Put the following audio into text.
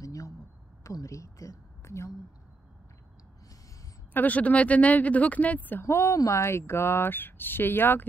В ньому, помрійте в ньому. А ви що думаєте, не відгукнеться? Oh my gosh, ще як.